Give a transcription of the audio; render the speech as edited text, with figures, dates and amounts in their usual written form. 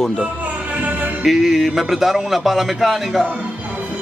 Y me prestaron una pala mecánica.